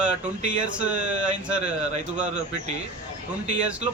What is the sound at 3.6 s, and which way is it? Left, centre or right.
Speech, centre.